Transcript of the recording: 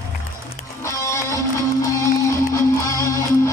(no speech)